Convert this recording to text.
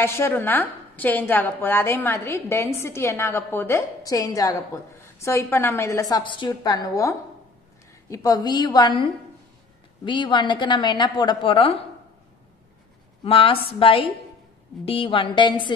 ப்ரெஷரும் தான் சேஞ்ச் ஆக போகுது. அதே மாதிரி டென்சிட்டி என்ன ஆக போகுது? சேஞ்ச் ஆக போகுது. ஸோ இப்போ நம்ம இதில் சப்ஸ்டியூட் பண்ணுவோம். இப்போ V1க்கு நம்ம என்ன போட போகிறோம்? Mass by D1 density.